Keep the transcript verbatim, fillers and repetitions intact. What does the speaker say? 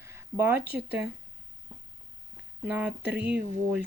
Бачите? На три вольта.